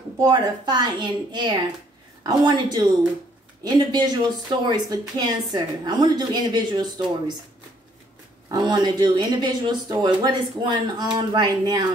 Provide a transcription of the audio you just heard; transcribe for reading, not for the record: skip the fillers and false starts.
water, fire, and air. I want to do individual stories for Cancer. I want to do individual stories. I want to do individual story. What is going on right now?